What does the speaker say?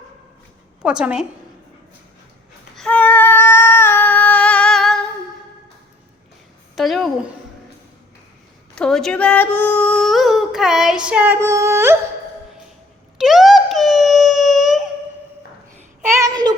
পচা মেয়ে। তোজবাবু, তোজবাবু, খাইসাবু, টুকি। হ্যাঁ, আমি।